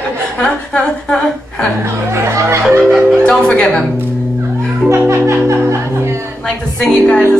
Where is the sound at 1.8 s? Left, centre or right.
Right.